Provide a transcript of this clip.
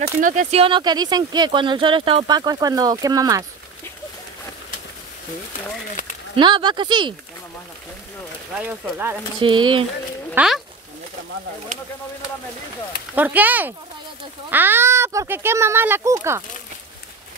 Sino que sí o no, que dicen que cuando el sol está opaco es cuando quema más. Sí, no, va que sí. Quema más la gente, los rayos solares, ¿no? Sí. ¿Ah? Qué bueno que no vino la Melissa. ¿Por qué? Ah, porque quema más la cuca.